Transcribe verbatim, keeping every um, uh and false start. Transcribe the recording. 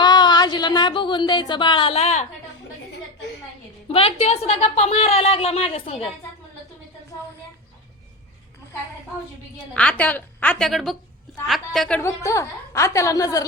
आजीला नाही बघून द्यायचं बाळाला. बघ, तो सुद्धा गप्पा मारायला लागला माझ्या संग. नाही जात म्हणलं, तुम्ही तर जाऊन या. मग काय नाही, भाऊजी बी गेलं. आत्या आत्याकडे बघ, आत्याकडे बघतो, आत्याला नजर.